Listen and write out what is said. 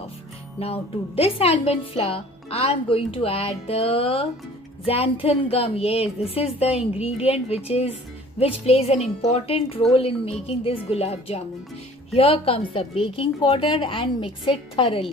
Now to this almond flour, I am going to add the xanthan gum. Yes, this is the ingredient which plays an important role in making this gulab jamun. Here comes the baking powder and mix it thoroughly.